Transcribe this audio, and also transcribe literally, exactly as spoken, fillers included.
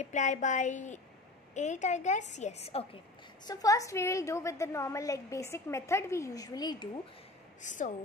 Multiply by eight, I guess. Yes, okay. So first we will do with the normal like basic method we usually do. So.